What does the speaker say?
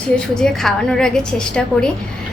সুজিয়ে খাওয়ানোর আগে চেষ্টা করি।